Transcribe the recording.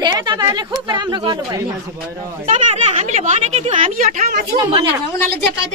धेरै तपाईँहरूले खुब राम्रो गर्नुभयो। तपाईँहरूलाई हामीले भनेकै थियौँ हामी यो ठाउँमा छौँ भनेर। उनीहरूले जे पाए।